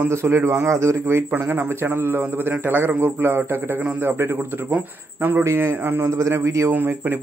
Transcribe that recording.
வந்து சொல்லிடுவாங்க. அது வரைக்கும் வெயிட் பண்ணுங்கள். நம்ம சேனலில் வந்து பார்த்தீங்கன்னா டெலிகிராம் குரூப்பில் டக்கு டக்குன்னு வந்து அப்டேட் கொடுத்துட்ருப்போம். நம்மளுடைய வந்து பார்த்தீங்கன்னா வீடியோவும் மேக் பண்ணி.